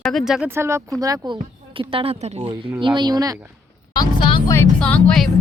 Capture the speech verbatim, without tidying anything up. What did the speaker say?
ಜಗದ್ ಜಗದ್ ಸಲುವಾಗಿ ಕುಂದ್ರಾಕ ಕಿತ್ತಾಡತ್ತಾರ ಇವ ಇವನ. Song song vibe, song vibe.